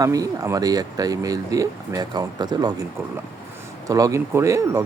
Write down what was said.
আমি আমার এই একটা ইমেল দিয়ে আমি অ্যাকাউন্টটাতে লগ ইন করলাম। তো লগ ইন করে লগ